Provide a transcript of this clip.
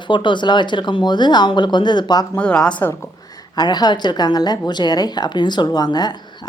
ஃபோட்டோஸ்லாம் வச்சுருக்கும் போது அவங்களுக்கு வந்து இது பார்க்கும்போது ஒரு ஆசை இருக்கும். அழகாக வச்சுருக்காங்கல்ல பூஜை அறை அப்படின்னு சொல்லுவாங்க.